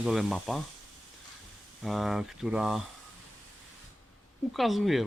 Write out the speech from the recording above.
Dole mapa, która ukazuje.